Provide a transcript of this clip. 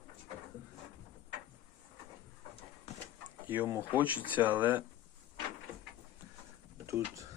Йому хочеться, але тут.